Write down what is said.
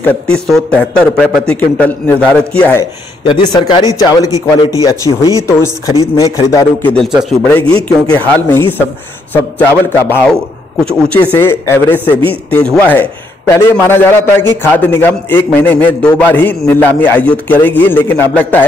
3173 रुपए प्रति क्विंटल निर्धारित किया है। यदि सरकारी चावल की क्वालिटी अच्छी हुई तो इस खरीद में खरीदारों की दिलचस्पी बढ़ेगी, क्योंकि हाल में ही सब चावल का भाव कुछ ऊंचे से एवरेज से भी तेज हुआ है। पहले ये माना जा रहा था कि खाद्य निगम एक महीने में 2 बार ही नीलामी आयोजित करेगी, लेकिन अब लगता है।